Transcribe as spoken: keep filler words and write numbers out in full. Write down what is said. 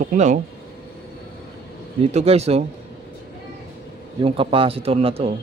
Na oh. Dito guys oh. Yung capacitor na to oh.